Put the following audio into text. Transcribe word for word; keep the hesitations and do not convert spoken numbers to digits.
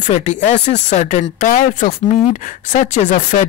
Fatty acids. Certain types of meat such as a fatty.